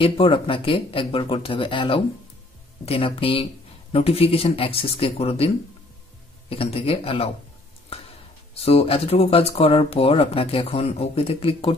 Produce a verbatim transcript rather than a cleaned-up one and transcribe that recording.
এরপর আপনাকে একবার করতে হবে অ্যালাউ, দেন আপনি নোটিফিকেশন অ্যাক্সেসকে করে দিন এখান থেকে অ্যালাউ। সো এতটুকু কাজ করার পর আপনাকে এখন ওকেতে ক্লিক করতে।